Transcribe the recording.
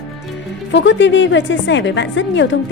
Phú Quốc TV vừa chia sẻ với bạn rất nhiều thông tin.